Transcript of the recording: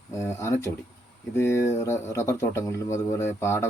ആനച്ചവടി. ഇത് റബ്ബർ തോട്ടങ്ങളിലും അതുപോലെ പാട.